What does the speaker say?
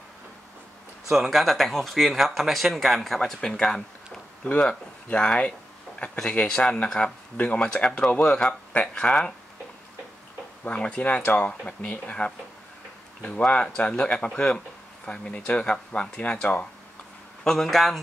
ส่วนของการจัดแต่ง Home Screen ครับทำได้เช่นกันครับ อาจจะเป็นการ เลือกย้ายแอปพลิเคชันนะครับ ดึงออกมาจาก App Drawer ครับ แตะค้าง วางไว้ที่หน้าจอแบบนี้นะครับ หรือว่าจะเลือกแอปมาเพิ่ม File Manager ครับ วางที่หน้าจอ รวมถึงการ